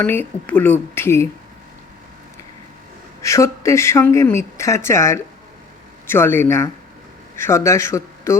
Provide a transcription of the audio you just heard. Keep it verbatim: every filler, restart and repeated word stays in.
উপলব্ধি। সত্যের সঙ্গে মিথ্যাচার চলে না, সদা সত্য।